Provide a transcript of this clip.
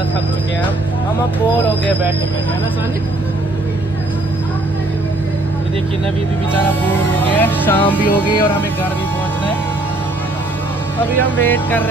थक चुके हैं हम अब बोर हो गए बैठे बैठे, है ना सानिक? ये देखिए नबी भी बेचारा बोर हो गया है, शाम भी हो गई और हमें घर भी पहुंचना है। अभी हम वेट कर रहे।